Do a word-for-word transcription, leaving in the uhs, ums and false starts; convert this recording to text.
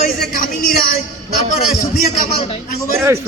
ওই যে কামিনী রায়, তারপরে সুফিয়া কামাল।